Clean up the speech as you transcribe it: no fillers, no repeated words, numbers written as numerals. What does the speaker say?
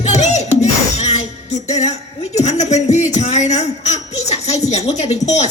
นี่อะไร หยุดได้แล้ว ฉันน่ะเป็นพี่ชายนะ อ่ะพี่ชายใครเถียงว่าแกเป็นพ่อ